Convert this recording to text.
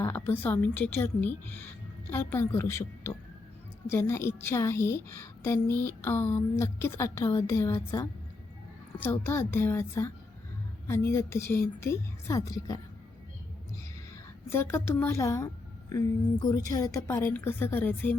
आपण स्वामींच्या चरणी अर्पण करू शकतो. ज्यांना इच्छा आहे त्यांनी नक्कीच 18वा अध्याय वाचा, चौथा अध्याय वाचा आणि दत्तजयंती साजरी करा. जर का तुम्हाला गुरुचरित्र पारायण कसं करायचं हे